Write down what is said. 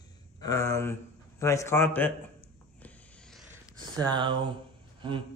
Nice carpet. So,